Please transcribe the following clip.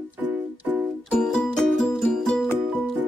(no speech)